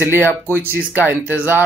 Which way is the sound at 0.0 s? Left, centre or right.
Right.